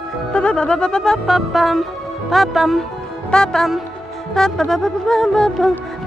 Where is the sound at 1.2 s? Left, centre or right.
Centre.